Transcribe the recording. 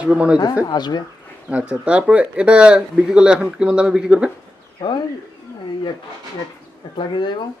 আসবে মনে হইতেছে। হ্যাঁ, আসবে। আচ্ছা, তারপরে এটা বিক্রি করলে এখন কেমন দামে বিক্রি করবেন? ওই 1 লাখে যাইব।